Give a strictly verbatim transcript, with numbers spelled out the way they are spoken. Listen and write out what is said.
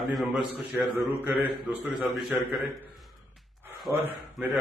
Family members को share जरूर करें, दोस्तों के साथ भी शेयर करें और मेरे।